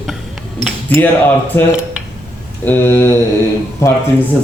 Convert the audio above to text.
Diğer artı partimizin.